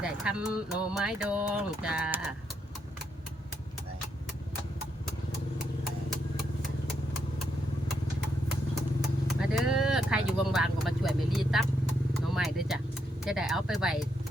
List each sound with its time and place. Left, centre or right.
0.0 s speech: centre
9.4 s vehicle: centre
12.2 s speech: centre